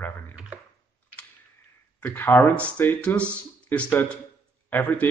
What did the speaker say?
Revenue. The current status is that every